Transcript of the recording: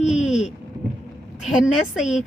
ที่ เทนเนสซี